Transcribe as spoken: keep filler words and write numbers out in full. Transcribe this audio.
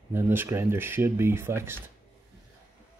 And then this grinder should be fixed.